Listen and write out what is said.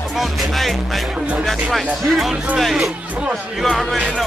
I'm on the stage, baby. That's right. On the stage. You already know.